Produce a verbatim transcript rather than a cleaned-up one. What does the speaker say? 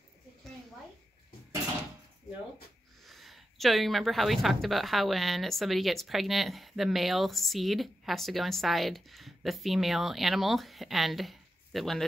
Is it turning white? No. Joe, you remember how we talked about how when somebody gets pregnant, the male seed has to go inside the female animal, and that when the